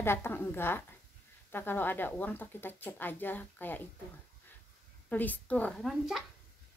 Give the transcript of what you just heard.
Datang enggak. Tak kalau ada uang tak kita cat aja kayak itu. Pelistur, Cak.